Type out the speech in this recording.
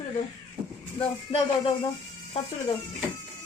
দাও দাও দাও দাও দাও দাও, সব তুলে দাও।